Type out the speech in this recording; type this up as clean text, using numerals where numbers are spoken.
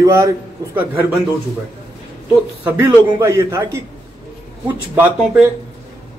परिवार उसका घर बंद हो चुका है। तो सभी लोगों का ये था कि कुछ बातों पे।